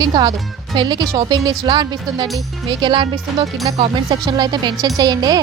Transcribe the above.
కాదు, పెళ్లికి shopping list లా అనిపిస్తుందండి. మీకు ఎలా అనిపిస్తుందో కింద కామెంట్ సెక్షన్లో అయితే మెన్షన్ చేయండి.